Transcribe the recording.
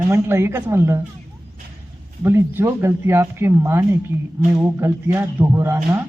म्हटलं, एकच म्हणलं. बोली, जो गलती आपके माँ ने की, मैं वो गलतियां दोहराना.